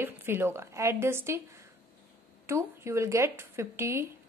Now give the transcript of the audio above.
Feel होगा। Add this two, you will get 50।